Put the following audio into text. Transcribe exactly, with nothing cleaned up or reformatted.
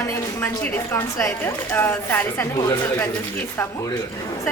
మంచి డిస్కౌంట్స్లో అయితే శారీస్ అన్ని హోల్సేల్ ప్రైజెస్కి ఇస్తాము.